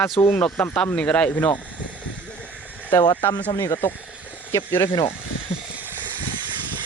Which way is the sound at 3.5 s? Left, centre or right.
Left.